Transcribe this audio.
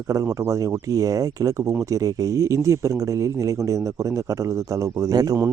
கடல் மற்றும் அதனை ஒட்டிய கிழக்கு பூமத்திய ரேகை இந்திய பெருங்கடலில் நிலை கொண்டிருந்த குறைந்த காற்றழுத்த தாழ்வு பகுதி நேற்று.